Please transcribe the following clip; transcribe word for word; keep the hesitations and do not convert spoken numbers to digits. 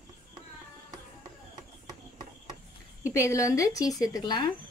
இப்போ இதில் வந்து சீஸ் சேர்த்துக்கலாம்.